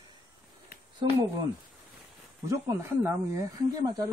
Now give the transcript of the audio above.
성목은 무조건 한 나무에 한 개만 자를.